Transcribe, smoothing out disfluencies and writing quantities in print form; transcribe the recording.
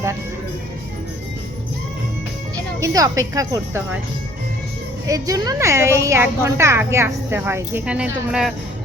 কিন্তু অপেক্ষা করতে হয়, এর জন্য না এই 1 ঘন্টা আগে আসতে হয়, যেখানে তোমরা।